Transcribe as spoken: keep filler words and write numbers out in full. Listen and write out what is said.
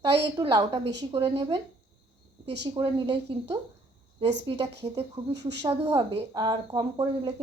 তাই একটু লাউটা বেশি করে নেবেন। বেশি করে নিলেই কিন্তু রেসিপিটা খেতে খুবই সুস্বাদু হবে, আর কম করে নিলে।